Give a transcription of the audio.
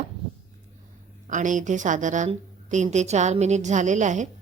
आणि इथे साधारण 3 ते 4 मिनिट झालेले आहेत.